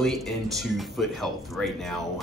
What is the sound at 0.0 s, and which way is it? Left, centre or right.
Speech, centre.